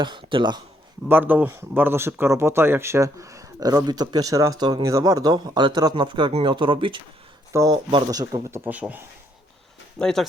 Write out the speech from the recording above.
Tyle. Bardzo, bardzo szybka robota. Jak się robi to pierwszy raz, to nie za bardzo, ale teraz na przykład jakbym miał to robić, to bardzo szybko by to poszło. No i tak.